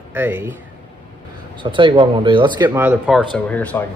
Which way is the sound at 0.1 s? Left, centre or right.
Centre.